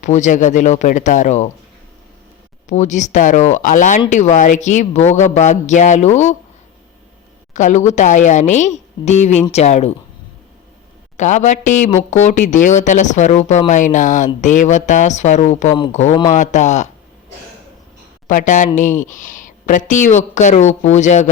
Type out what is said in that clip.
పూజ గదిలో పెడతారో, పూజిస్తారో అలాంటి వారికి భోగభాగ్యాలు కలుగుతాయని దీవించాడు. కాబట్టి ముక్కోటి దేవతల స్వరూపమైన దేవతా స్వరూపం గోమాత పటాన్ని ప్రతి ఒక్కరూ పూజ.